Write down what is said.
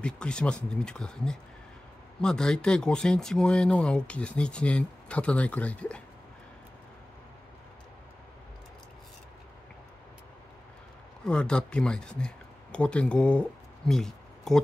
びっくりしますんで見てくださいね。まあ大体5センチ超えのが大きいですね。1年経たないくらいで。これは脱皮前ですね。5.5ミリ、5.